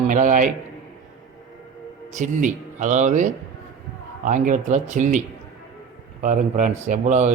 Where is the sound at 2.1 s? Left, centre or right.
Right.